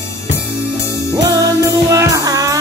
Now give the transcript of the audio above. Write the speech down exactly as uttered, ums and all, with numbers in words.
Wonder why.